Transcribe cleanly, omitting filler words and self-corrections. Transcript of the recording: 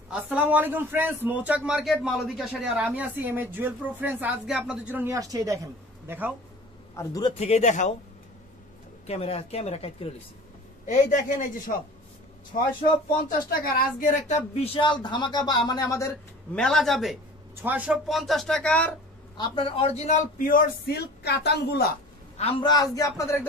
আসসালামু আলাইকুম ফ্রেন্ডস, মৌচাক মার্কেট মালবিকা শাড়ি, আর আমি আছি M S Jewel pro. Friends, আজকে আপনাদের জন্য নিয়ে আসছি, এই দেখেন, দেখাও আর দূরের থেকেই দেখাও, ক্যামেরা ক্যামেরা কাট করে লিছি। এই দেখেন, এই যে সব 650 টাকার আজকের একটা বিশাল ধামাকা, বা মানে আমাদের মেলা যাবে 650 টাকার আপনার original pure silk কাতানগুলা আমরা আজকে আপনাদের একদম।